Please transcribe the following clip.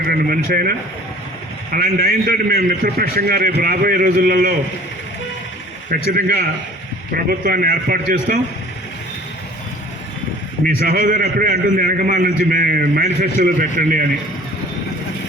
మనిషి అయినా అలాంటి ఆయనతో మేము మిత్రపక్షంగా రేపు రాబోయే రోజులలో ఖచ్చితంగా ప్రభుత్వాన్ని ఏర్పాటు చేస్తాం. మీ సహోదరు అప్పుడే అంటుంది వెనకమాల నుంచి మేనిఫెస్టోలో పెట్టండి అని.